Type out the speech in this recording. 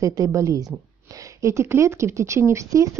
Этой болезни. Эти клетки в течение всей